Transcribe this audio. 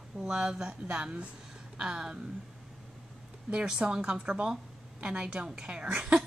Love them. They're so uncomfortable, and I don't care.